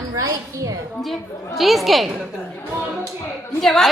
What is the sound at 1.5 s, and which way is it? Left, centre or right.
Speech, centre.